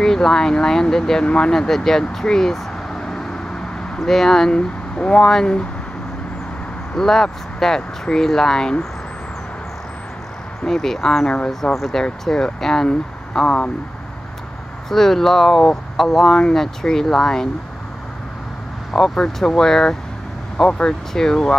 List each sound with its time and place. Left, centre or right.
0.0 s speech: centre
4.0 s speech: centre
4.6 s speech: left
7.0 s speech: centre
10.6 s speech: centre
12.0 s speech: centre
14.9 s speech: centre
18.9 s speech: centre